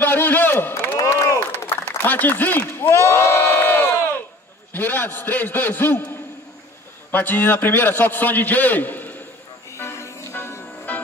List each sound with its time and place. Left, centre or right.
0.0 s a sound: left
0.9 s a sound: left
1.9 s a man's voice: left
2.9 s crowd: left
4.7 s a man's voice: left
9.7 s music: left
10.3 s music: left